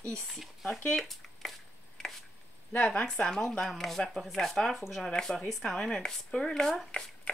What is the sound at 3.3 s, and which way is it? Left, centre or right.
A woman's voice, centre.